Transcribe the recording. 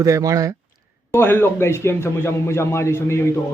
બધા માણે. તો હેલો ગાઈસ, કેમ છે? મજામાં મજામાં જઈશું નહીં હોય તો.